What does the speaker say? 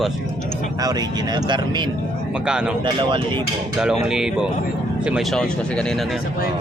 Boss? Ah, original. Garmin. Magkano? 2,000. 2,000. Kasi may sounds kasi kanina na yan.